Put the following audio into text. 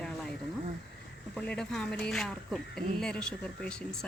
ആളായിരുന്നു. പുള്ളിയുടെ ഫാമിലിയിൽ ആർക്കും എല്ലാവരും ഷുഗർ പേഷ്യൻസ്.